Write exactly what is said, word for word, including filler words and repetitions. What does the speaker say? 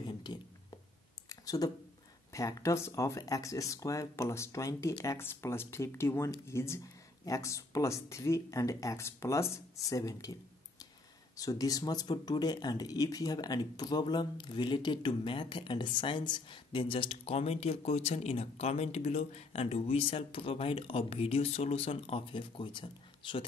seventeen. So the factors of x square plus twenty x plus fifty-one is x plus three and x plus seventeen. So this much for today, and if you have any problem related to math and science, then just comment your question in a comment below and we shall provide a video solution of your question. So.